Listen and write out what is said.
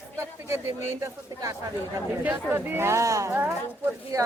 রাস্তার থেকে, মেইন রাস্তা থেকে আসা। হ্যাঁ, উপর দিয়ে।